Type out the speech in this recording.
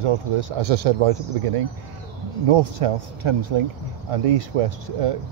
Result of this, as I said right at the beginning, north-south Thameslink and east-west